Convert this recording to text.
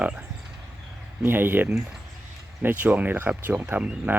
มีให้เห็น ในช่วงนี้แหละครับ ช่วงทำนา